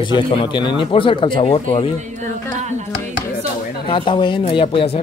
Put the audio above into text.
Si esto no tiene ni por cerca el sabor todavía. Ah, está bueno, ella puede hacer.